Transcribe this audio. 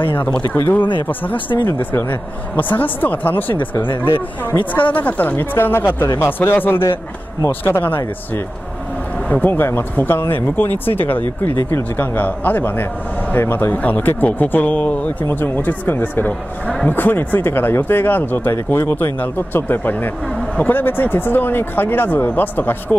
いいなと思って、こういろいろね、やっぱ探してみるんですけどね、まあ、探すのが楽しいんですけどね。で、見つからなかったら見つからなかったで、まあそれはそれでもう仕方がないですし、でも今回はまた他のね、向こうに着いてからゆっくりできる時間があればね、また結構心気持ちも落ち着くんですけど、向こうに着いてから予定がある状態でこういうことになるとちょっとやっぱりね、これは別に鉄道に限らずバスとか飛行